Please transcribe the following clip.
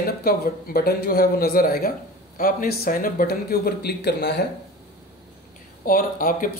Up का button जो है वो नज़र आएगा। आपने इस sign up button के ऊपर क्लिक करना है और आपके